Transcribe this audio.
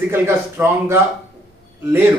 ఫిజికల్గా స్ట్రాంగ్గా లేరు.